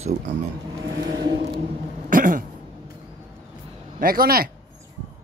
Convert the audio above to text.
ស៊ូអាមែន។ ណែកូនណែ។